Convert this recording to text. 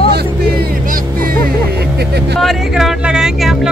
और एक राउंड लगाएंगे हम लोग।